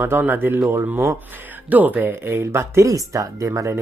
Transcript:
Madonna dell'Olmo, dove il batterista dei Marlene.